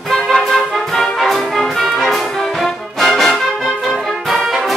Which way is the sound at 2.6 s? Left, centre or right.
Centre.